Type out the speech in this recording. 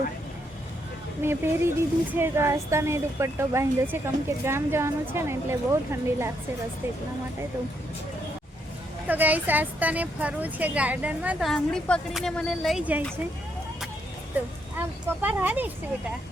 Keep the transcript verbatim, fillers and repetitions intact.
મેં પહેરી દીધી છે. તો આસ્તાને દુપટ્ટો બાંધ્યો છે, કેમ કે ગામ જવાનું છે ને એટલે બહુ ઠંડી લાગશે રસ્તે, એટલા માટે. તો તો ગાઈસ, આસ્તાને ફરવું છે ગાર્ડનમાં, તો આંગળી પકડીને મને લઈ જાય છે. તો આમ પપ્પા રાહ દેખશે બેટા.